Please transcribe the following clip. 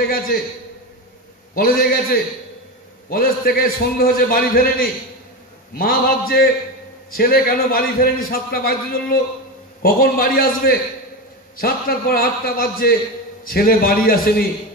গেছে, কলেজে গেছে, কলেজ থেকে সন্ধ্যে হয়েছে বাড়ি ফেরেনি। মা ভাবছে ছেলে কেন বাড়ি ফেরেনি, 7টা বাজতে চললো, কখন বাড়ি আসবে? 7টার পর 8টা বাজছে, ছেলে বাড়ি আসেনি।